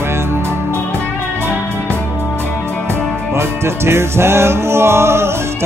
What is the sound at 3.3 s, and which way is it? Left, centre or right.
Music, right.